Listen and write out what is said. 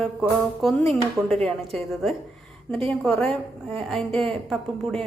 കൊന്നിങ്ങ് കൊണ്ടുവരികയാണ് ചെയ്തത്. എന്നിട്ട് ഞാൻ കുറേ അതിന്റെ പപ്പും പൂടിയും.